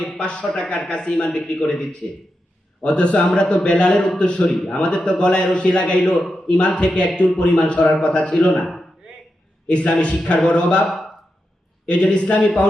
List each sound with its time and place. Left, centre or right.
0.1 s a man's voice: centre
8.6 s a sound: centre
9.6 s a man's voice: left
11.9 s a man's voice: left